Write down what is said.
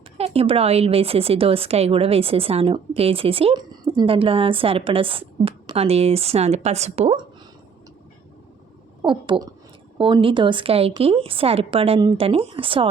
ఇప్పుడు ఆయిల్ వేసేసి దోసకాయ కూడా వేసేసాను. వేసేసి దాంట్లో సరిపడా అది పసుపు, ఉప్పు, ఓన్లీ దోసకాయకి సరిపడంతనే సాల్ట్.